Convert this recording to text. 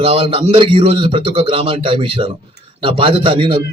రావాలంటే అందరికీ ఈ రోజు ప్రతి ఒక్క గ్రామానికి టైం ఇచ్చినాను. నా బాధ్యత నేను.